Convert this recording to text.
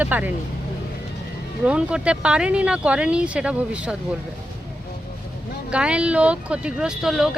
পারেনি, গ্রহণ করতে পারেনি না করেনি সেটা ভবিষ্যৎ বলবে। গাঁয়ের লোক, ক্ষতিগ্রস্ত লোক।